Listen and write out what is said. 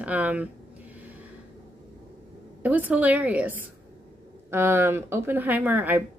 It was hilarious. Oppenheimer, I